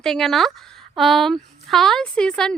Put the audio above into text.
பார்த்தீங்கன்னா all season.